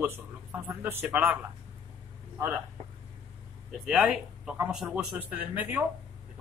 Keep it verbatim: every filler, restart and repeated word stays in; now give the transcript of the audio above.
Hueso. Lo que estamos haciendo es separarla. Ahora, desde ahí tocamos el hueso este del medio.